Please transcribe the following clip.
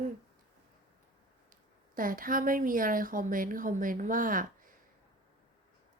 แต่ถ้าไม่มีอะไรคอมเมนต์ คอมเมนต์ว่า